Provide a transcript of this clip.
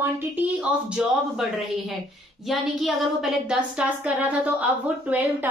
Quantity of job बढ़ रही है, यानी कि अगर वो पहले 10 टास्क कर रहा था तो अब वो 12।